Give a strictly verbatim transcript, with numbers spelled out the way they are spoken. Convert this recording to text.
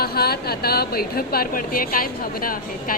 आहात, आता बैठक पार पडते, काय भावना आहेत, काय?